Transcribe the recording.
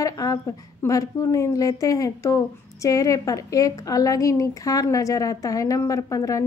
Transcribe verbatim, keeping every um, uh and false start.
आप भरपूर नींद लेते हैं तो चेहरे पर एक अलग ही निखार नजर आता है। नंबर पंद्रह।